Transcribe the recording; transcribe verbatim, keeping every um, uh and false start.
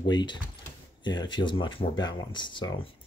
Weight, and it feels much more balanced. So.